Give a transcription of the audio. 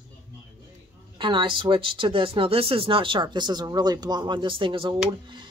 And I switched to this. Now this is not sharp. This is a really blunt one. This thing is old.